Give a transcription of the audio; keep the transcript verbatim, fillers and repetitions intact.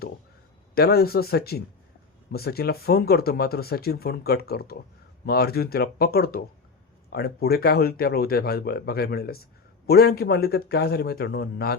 तो त्याला दिसतो सचिन. मग सचिनला फोन करतो, मात्र सचिन फोन कट करतो. मग अर्जुन त्याला पकडतो आणि पुढे काय होईल ते आपल्याला उद्या बघायला मिळेलच. पुढे आणखी मालिकेत काय झाले मित्रांनो, नाग.